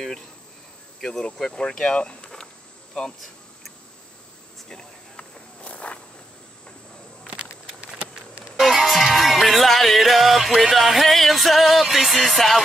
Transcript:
Dude, good little quick workout. Pumped. Let's get it. We light it up with our hands up. This is how.